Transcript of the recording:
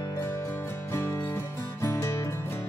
(no speech)